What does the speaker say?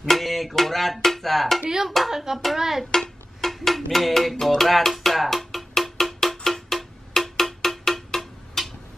Mi kuratsa. Yung pa kakapurat. Mi kuratsa.